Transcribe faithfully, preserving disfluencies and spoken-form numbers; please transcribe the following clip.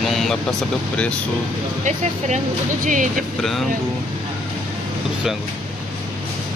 Não dá pra saber o preço. Esse é frango, tudo de, de É frango. Tudo frango.